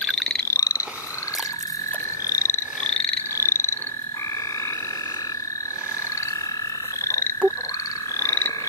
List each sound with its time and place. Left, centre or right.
0.1 s frog: centre
0.5 s frog: left
2.2 s croak: left
3.3 s frog: left
7.1 s frog: left